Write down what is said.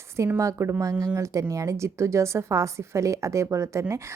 Cinema കുടുംബാംഗങ്ങൾ തന്നെയാണ്. Jithu Joseph, Asif Ali, അതേപോലെ തന്നെ.